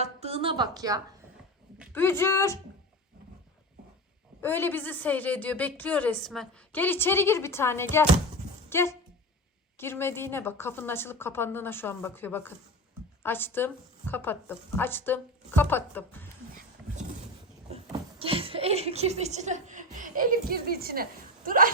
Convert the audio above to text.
Yattığına bak ya. Bücür. Öyle bizi seyrediyor. Bekliyor resmen. Gel içeri gir bir tane gel. Gel. Girmediğine bak. Kapının açılıp kapandığına şu an bakıyor bakın. Açtım, kapattım. Açtım, kapattım. Gel, Elif girdi içine. Elif girdi içine. Dur.